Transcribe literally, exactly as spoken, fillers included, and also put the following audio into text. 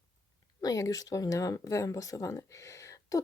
No i jak już wspominałam, wyembosowany.